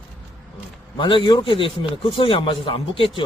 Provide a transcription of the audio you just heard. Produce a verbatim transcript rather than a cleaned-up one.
어, 만약에 이렇게 돼 있으면 극성이 안 맞아서 안 붙겠죠.